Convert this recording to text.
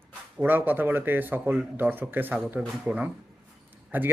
ওরাও কথা বলাতে সকল দর্শককে স্বাগত এবং প্রণাম। আজকে।